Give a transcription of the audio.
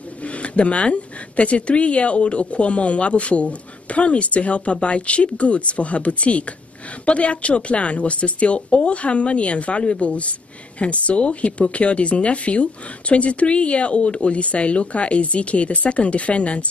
The man, 33-year-old Okuoma Nwabufo, promised to help her buy cheap goods for her boutique. But the actual plan was to steal all her money and valuables. And so he procured his nephew, 23-year-old Olisa Iloka Ezike, the second defendant,